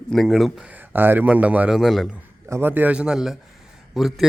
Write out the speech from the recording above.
നിങ്ങളും ആരും മണ്ടന്മാരൊന്നുമല്ലല്ലോ. അപ്പോൾ അത്യാവശ്യം നല്ല വൃത്തി.